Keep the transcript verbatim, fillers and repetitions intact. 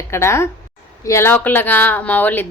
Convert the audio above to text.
ఎక్కడ. ఎలా ఒకలాగా మా వాళ్ళు.